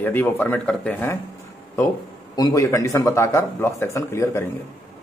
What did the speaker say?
यदि वो परमिट करते हैं तो उनको ये कंडीशन बताकर block section clear करेंगे।